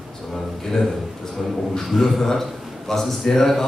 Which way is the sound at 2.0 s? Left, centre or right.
Centre.